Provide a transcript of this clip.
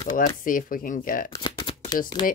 But let's see if we can get just